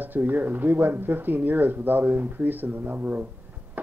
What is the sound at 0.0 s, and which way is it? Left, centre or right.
Speech, right.